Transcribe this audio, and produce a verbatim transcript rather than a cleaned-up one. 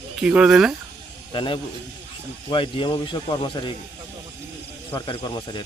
কি করে দেয় না? তাই খোয়াই ডিএম অফিসের কর্মচারী, সরকারি কর্মচারী।